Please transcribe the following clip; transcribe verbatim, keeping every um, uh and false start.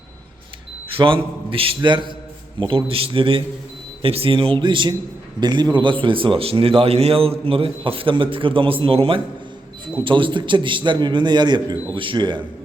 Şu an dişliler, motor dişlileri hepsi yeni olduğu için belli bir rodaj süresi var. Şimdi daha yeni yağladık bunları. Hafiften böyle tıkırdaması normal. Çalıştıkça dişliler birbirine yer yapıyor. Alışıyor yani.